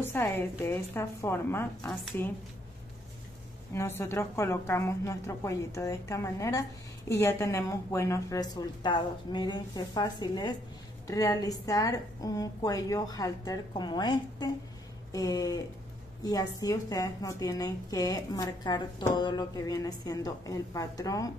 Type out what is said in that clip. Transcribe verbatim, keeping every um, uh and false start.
Es de esta forma, así. Nosotros colocamos nuestro cuellito de esta manera y ya tenemos buenos resultados. Miren qué fácil es realizar un cuello halter como este, eh, y así ustedes no tienen que marcar todo lo que viene siendo el patrón.